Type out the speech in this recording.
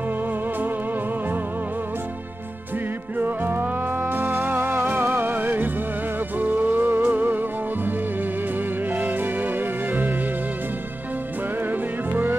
Keep your eyes ever on Him. Many